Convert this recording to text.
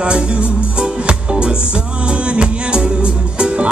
I knew was sunny and blue.